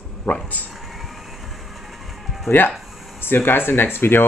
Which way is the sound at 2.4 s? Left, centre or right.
Left.